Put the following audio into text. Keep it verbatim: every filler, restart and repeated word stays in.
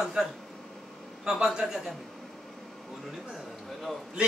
बंद कर, हाँ बंद कर, क्या क्या? उन्होंने पता। I know.